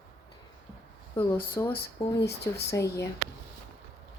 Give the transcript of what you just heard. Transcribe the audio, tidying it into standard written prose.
Пилосос, повністю все є.